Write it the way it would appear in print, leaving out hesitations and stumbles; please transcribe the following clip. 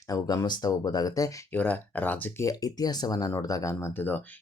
ನಾವು ಗಮನಿಸ್ತಾ ಹೋಗ್ಬೋದಾಗುತ್ತೆ ಇವರ ರಾಜಕೀಯ ಇತಿಹಾಸವನ್ನು ನೋಡಿದಾಗ ಅನ್ನುವಂಥದ್ದು.